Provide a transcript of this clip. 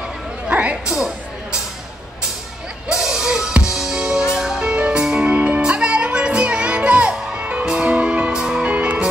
All right, cool. All right, I want to see your hands up.